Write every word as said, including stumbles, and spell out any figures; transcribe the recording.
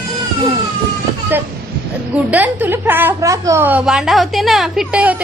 तर गुड्डन, तुला फ्रा फ्रॉक बांडा होते ना, फिट्ट होते.